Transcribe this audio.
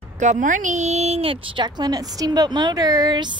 Good morning, it's Jacqueline at Steamboat Motors.